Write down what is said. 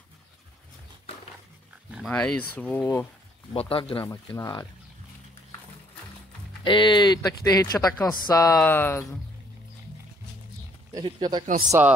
Mas vou botar grama aqui na área. Eita, que tem gente que já tá cansado. Tem gente que já tá cansado.